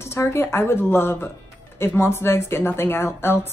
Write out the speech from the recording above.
To Target, I would love, if Monsta X get nothing else,